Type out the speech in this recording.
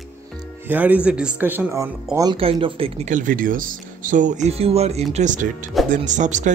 Here is a discussion on all kind of technical videos, so if you are interested, then subscribe.